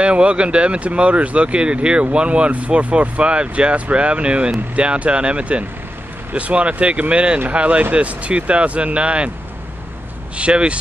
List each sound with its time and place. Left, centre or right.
0.0 s speech: right
10.3 s speech: right